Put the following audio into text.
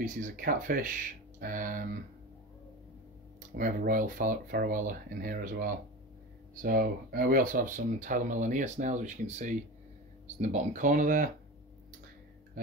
Species of catfish. We have a royal farewella in here as well. So we also have some Tylomelania snails, which you can see in the bottom corner there.